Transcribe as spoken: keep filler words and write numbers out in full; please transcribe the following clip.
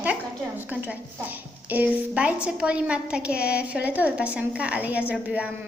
Tak? Skończyłam. Skończyłaś. Tak. Y, W bajce Poli ma takie fioletowe pasemka, ale ja zrobiłam.